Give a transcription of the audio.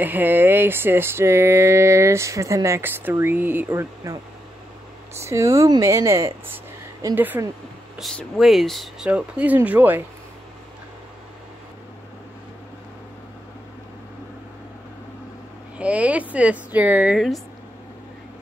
Hey, sisters, for the next 2 minutes in different ways, so please enjoy. Hey, sisters.